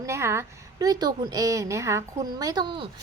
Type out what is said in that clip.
นะคะ ด้วยตัวคุณเองนะคะ คุณไม่ต้อง